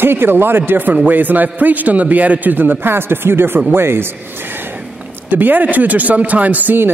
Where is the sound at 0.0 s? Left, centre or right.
Right.